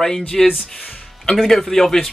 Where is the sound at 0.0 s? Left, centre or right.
Centre.